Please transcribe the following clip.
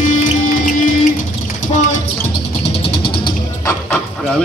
Points. Grabe.